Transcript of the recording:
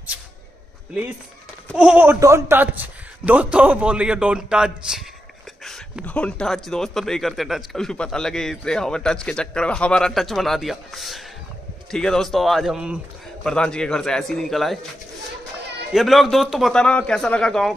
Please. Oh don't touch दोस्तों, बोल रही है don't touch, don't touch. दोस्तों नहीं करते टच, कभी पता लगे इसने हमें टच के चक्कर में हमारा टच बना दिया। ठीक है दोस्तों, आज हम प्रधान जी के घर से ऐसे ही निकल आए। ये ब्लॉग दोस्तों बताना कैसा लगा गांव।